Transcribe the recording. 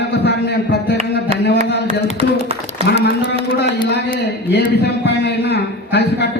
ఒకసారి నేను ప్రత్యేకంగా ధన్యవాదాలు తెలుపుతూ, మనమందరం కూడా ఇలాగే ఏ విషయం పైన అయినా కలిసికట్టు.